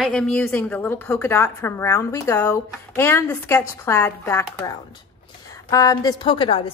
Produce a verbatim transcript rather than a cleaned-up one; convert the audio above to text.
I am using the little polka dot from Round We Go and the sketch plaid background. Um, this polka dot is